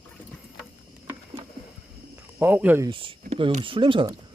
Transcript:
야, 여기 술 냄새가 나.